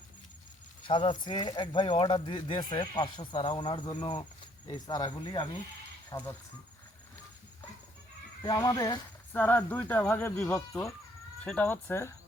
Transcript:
সাজাচ্ছি। এক ভাই অর্ডার দিয়েছে 500 চারা, ওনার জন্য এই চারাগুলি আমি সাজাচ্ছি। তো আমাদের চারা দুইটা ভাগে বিভক্ত, সেটা হচ্ছে।